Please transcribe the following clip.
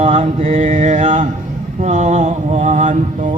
Bhagavanto.